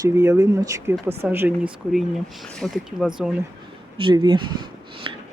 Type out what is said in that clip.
Живі ялиночки посаджені з корінням. Отакі вазони живі.